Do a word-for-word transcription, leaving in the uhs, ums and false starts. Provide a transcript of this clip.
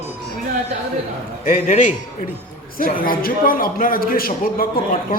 এই ready. Ready sir. রাজ্যপাল আপনার আজকে শপথ বাক্য পাঠ।